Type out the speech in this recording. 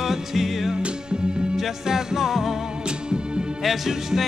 A tear, just as long as you stand.